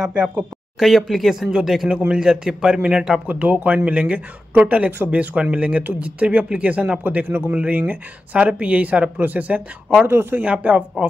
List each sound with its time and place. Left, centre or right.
0.0 s a man's voice: centre
0.7 s a man's voice: centre
3.3 s speech: right
10.0 s speech: right
10.4 s a man's voice: centre